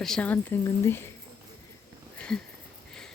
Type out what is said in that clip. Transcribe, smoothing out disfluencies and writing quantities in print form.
ప్రశాంతంగా ఉంది.